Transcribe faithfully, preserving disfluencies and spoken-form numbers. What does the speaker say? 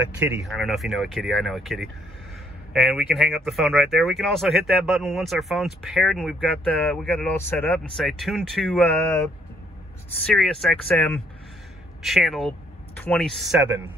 Kitty. I don't know if you know a kitty. I know a kitty. And we can hang up the phone right there. We can also hit that button once our phone's paired and we've got the we got it all set up and say tune to uh, Sirius X M channel twenty-seven.